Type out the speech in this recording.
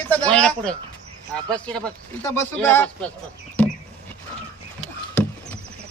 वळ ना इथं जरा. पुढं. हा, बस तिकडे बस. इथं बसू का? इकडं बस बस बस.